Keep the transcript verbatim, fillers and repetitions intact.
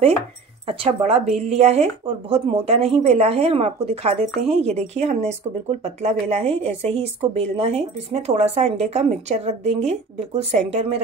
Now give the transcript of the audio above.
पे अच्छा बड़ा बेल लिया है और बहुत मोटा नहीं बेला है, हम आपको दिखा देते हैं। ये देखिए, हमने इसको बिल्कुल पतला बेला है, ऐसे ही इसको बेलना है। इसमें थोड़ा सा अंडे का मिक्सचर रख देंगे, बिल्कुल सेंटर में।